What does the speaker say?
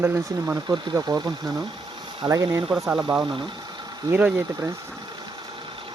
నుంచి నేను మనస్ఫూర్తిగా కోరుకుంటున్నాను. అలాగే నేను కూడా చాలా బాగున్నాను. ఈరోజు అయితే ఫ్రెండ్స్.